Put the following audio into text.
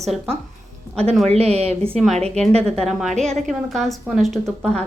ಸ್ವಲ್ಪ ಅದನ್ನು ಒಳ್ಳೆ ಬಿಸಿ ಮಾಡಿ ಗೆಂಡದ ಥರ ಮಾಡಿ ಅದಕ್ಕೆ ಒಂದು ಕಾಲು ಸ್ಪೂನಷ್ಟು ತುಪ್ಪ ಹಾಕಿ.